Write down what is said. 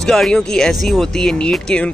गाड़ियों की ऐसी होती है नीड कि।